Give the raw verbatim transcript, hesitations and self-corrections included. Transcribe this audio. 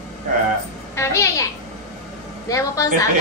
誒。係咪邊個贏？你有冇幫手？